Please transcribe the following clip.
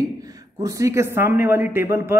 कुर्सी के सामने वाली टेबल पर।